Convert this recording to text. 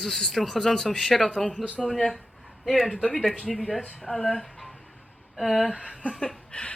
Jezus, jestem chodzącą sierotą. Dosłownie, nie wiem, czy to widać, czy nie widać, ale.